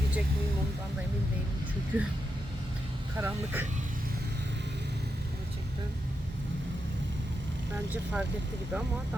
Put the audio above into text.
Diyecek miyim ondan da emin değilim çünkü karanlık. Gerçekten. Bence fark etti gibi ama.